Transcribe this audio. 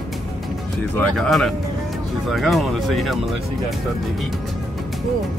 She's like, I don't want to see him unless he got something to eat. Cool.